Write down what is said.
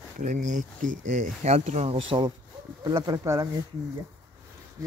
Premietti e altro non lo so, la prepara mia figlia.